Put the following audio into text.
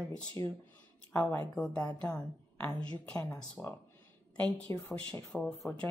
With you how I got that done, and you can as well. Thank you for joining.